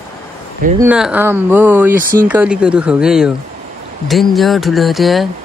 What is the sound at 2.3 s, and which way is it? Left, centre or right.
Speech, centre.